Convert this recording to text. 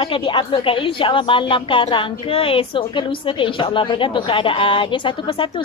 Akan diuploadkan insya-Allah malam karang ke esok ke lusa ke, insya-Allah bergantung keadaan. Dia satu persatu.